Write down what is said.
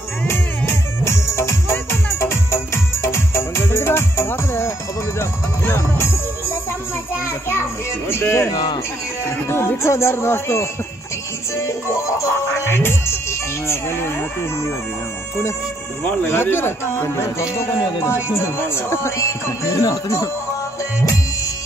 लिखो यार दोस्तों। कौन है? लगा दे।